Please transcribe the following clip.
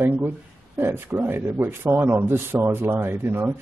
Banggood. Yeah, it's great. It works fine on this size lathe, you know.